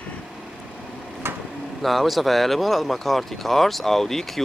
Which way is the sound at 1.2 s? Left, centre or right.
Right.